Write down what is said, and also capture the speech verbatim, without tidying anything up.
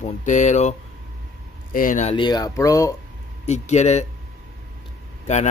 Puntero en la Liga Pro y quiere ganar.